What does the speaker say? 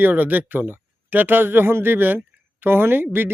ভিডিওটা দেখতো না। স্ট্যাটাস যখন দিবেন তখনই ভিডিও।